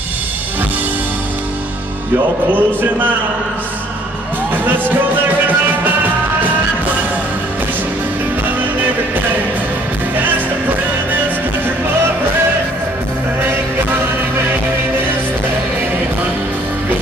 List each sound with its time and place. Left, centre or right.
2.5 s a man's voice: right